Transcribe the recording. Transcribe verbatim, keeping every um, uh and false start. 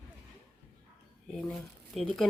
Ayan o. Pwede ka.